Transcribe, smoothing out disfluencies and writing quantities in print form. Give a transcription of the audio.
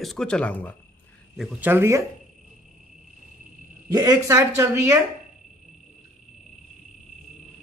इसको चलाऊंगा। देखो चल रही है, ये एक साइड चल रही है।